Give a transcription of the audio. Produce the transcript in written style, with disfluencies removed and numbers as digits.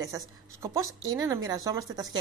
Σας. Σκοπός είναι να μοιραζόμαστε τα σχέδια.